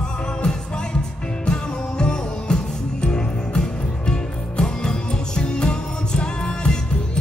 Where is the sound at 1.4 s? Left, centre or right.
Left.